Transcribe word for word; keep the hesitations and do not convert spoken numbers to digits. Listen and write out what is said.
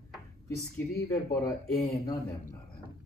Vi skriver bara ena nämnaren.